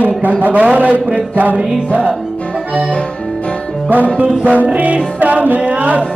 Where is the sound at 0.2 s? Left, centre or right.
Right.